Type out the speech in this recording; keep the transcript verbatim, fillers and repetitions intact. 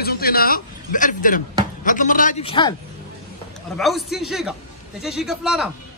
بريزونتيناها ب ألف درهم. هاد المرة هادي بشحال؟ أربعة وستين جيجا، ثلاثة جيجا في la RAM.